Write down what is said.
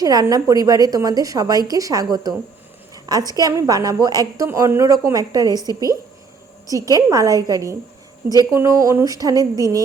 রান্না পরিবারে তোমাদের সবাইকে স্বাগত। আজকে আমি বানাবো একদম অন্যরকম একটা রেসিপি, চিকেন মালাইকারি। যে কোনো অনুষ্ঠানের দিনে।